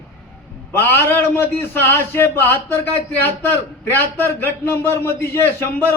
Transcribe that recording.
बारडमध्ये 672 काय 73 गट नंबर मध्ये जे 100.